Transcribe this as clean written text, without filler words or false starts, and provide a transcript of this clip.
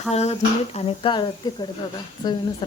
हळद, मीठ आणि काळं तिखट बघा चवीनुसार.